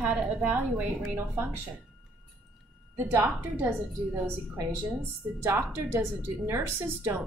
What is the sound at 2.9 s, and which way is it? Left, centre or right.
A woman's voice, right.